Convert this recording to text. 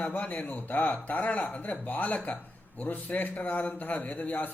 ನೆನುತ, ತರಳ ಅಂದರೆ ಬಾಲಕ, ಗುರುಶ್ರೇಷ್ಠರಾದಂತಹ ವೇದವ್ಯಾಸ.